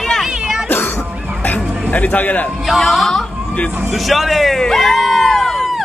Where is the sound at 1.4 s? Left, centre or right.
Left.